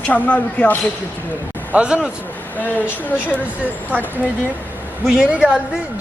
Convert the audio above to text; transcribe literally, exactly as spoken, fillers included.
Mükemmel bir kıyafet getiriyorum. Hazır mısınız? Ee, şunu da şöyle size takdim edeyim. Bu yeni geldi.